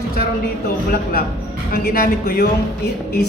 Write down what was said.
Chicharon dito, bulaklak. Ang ginamit ko yung